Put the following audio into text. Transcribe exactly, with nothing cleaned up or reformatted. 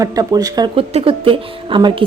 ঘরটা পরিষ্কার করতে করতে আমার।